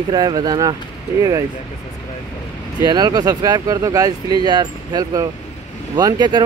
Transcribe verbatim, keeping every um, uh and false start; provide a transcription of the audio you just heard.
दिख रहा है बताना, ठीक है गाइस। चैनल को सब्सक्राइब कर दो गाइस प्लीज यार, हेल्प करो। वन के करो।